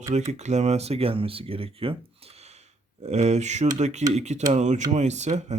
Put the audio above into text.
Ortadaki klemense gelmesi gerekiyor. Şuradaki iki tane ucuma ise hani